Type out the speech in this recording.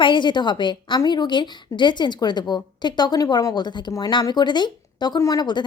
বাইরে যেতে হবে, আমি রোগীর ড্রেস চেঞ্জ করে দেবো। ঠিক তখনই বড়মা বলতে থাকে, ময়না আমি করে দিই। তখন ময়না বলতে